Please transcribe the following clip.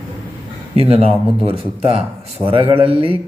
ಇನ್ನು ನಾವು ಮುಂದುವರಿಸುತ್ತಾ ಸ್ವರಗಳಲ್ಲಿ.